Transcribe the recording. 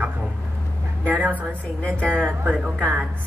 ครับผม เดี๋ยวเราสอนสิงห์เนี่ยจะเปิดโอกาส